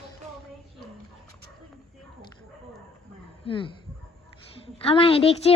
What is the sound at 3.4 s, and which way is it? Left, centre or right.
Speech, centre.